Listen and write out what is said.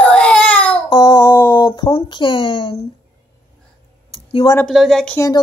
Oh, Pumpkin. You want to blow that candle?